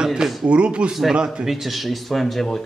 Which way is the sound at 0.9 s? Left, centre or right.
Centre.